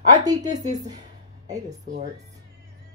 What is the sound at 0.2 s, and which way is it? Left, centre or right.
Speech, centre.